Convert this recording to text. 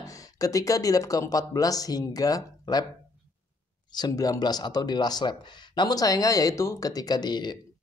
ketika di lap ke-14 hingga lap 19 atau di last lap. Namun sayangnya yaitu ketika di